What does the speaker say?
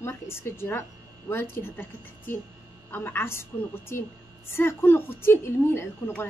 Marka iska jira waalidkiin haddaa ka tagtiin ama caasi ku noqotiin, saa ku noqotiin ilmihiin aad ku noqon.